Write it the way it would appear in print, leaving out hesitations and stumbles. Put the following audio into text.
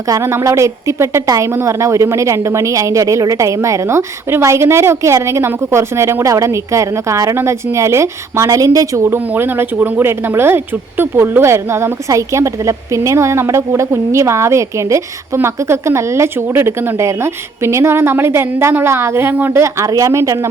കാരണം നമ്മളവിടെ എത്തിപ്പെട്ട ടൈം എന്ന് പറഞ്ഞാൽ 1 മണി 2 മണി അതിന്റെ ഇടയിലുള്ള ടൈമായിരുന്നു. ഒരു വൈകുന്നേരമൊക്കെ ആയിരുന്നെങ്കിൽ നമുക്ക് കുറച്ച് നേരം കൂടെ അവിടെ നിൽക്കാമായിരുന്നു. കാരണം എന്താ വെച്ച് കഴിഞ്ഞാൽ മണലിന്റെ ചൂടും മുകളിൽ നിന്നുള്ള ചൂടും കൂടിയായിട്ട് നമ്മൾ ചുട്ടു പൊള്ളുമായിരുന്നു. അത് നമുക്ക് സഹിക്കാൻ പറ്റത്തില്ല. പിന്നെയെന്ന് പറഞ്ഞാൽ നമ്മുടെ കൂടെ കുഞ്ഞി വാവയൊക്കെ ഉണ്ട്. അപ്പോൾ മക്കൾക്കൊക്കെ നല്ല ചൂടെടുക്കുന്നുണ്ടായിരുന്നു. പിന്നെയെന്ന് പറഞ്ഞാൽ നമ്മളിത് എന്താണെന്നുള്ള ആഗ്രഹം കൊണ്ട് അറിയാൻ വേണ്ടിയിട്ടാണ്.